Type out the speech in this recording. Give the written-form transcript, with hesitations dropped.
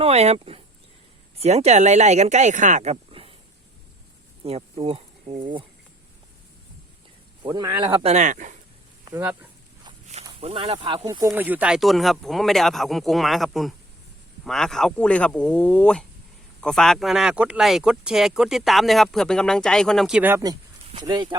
น้อยครับ เสียงจะไล่ๆกันใกล้ขากครับ นี่ครับดูโอ้โห ฝนมาแล้วครับนั่นน่ะ ดูครับ ฝนมาแล้วผาคุ้มกงก็อยู่ใต้ต้นครับ ผมก็ไม่ได้เอาผาคุ้มกงมาครับคุณ หมาขาวกู้เลยครับ โอ้ย ก็ฝากนะกดไลค์กดแชร์กดติดตามเลยครับเพื่อเป็นกำลังใจคนทำคลิปนะครับนี่เลย